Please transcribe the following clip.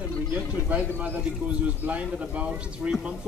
And rejected by the mother because he was blind at about 3 months.